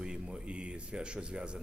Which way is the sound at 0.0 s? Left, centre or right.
Centre.